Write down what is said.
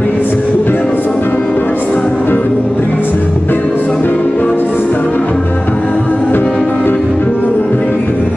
Porque nosso amor pode estar por um triz, porque nosso amor pode estar por um triz.